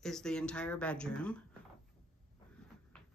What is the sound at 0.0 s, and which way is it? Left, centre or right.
A woman's voice, centre.